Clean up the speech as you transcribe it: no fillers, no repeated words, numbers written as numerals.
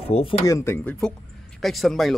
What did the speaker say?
Phố Phúc Yên, tỉnh Vĩnh Phúc, cách sân bay.